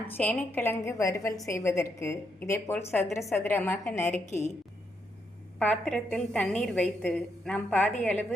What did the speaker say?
சேனைக்கிழங்கு வறுவல் செய்வதற்கு இதேபோல் சதுர சதுரமாக நறுக்கி பாத்திரத்தில் தண்ணீர் வைத்து நாம் பாதி அளவு.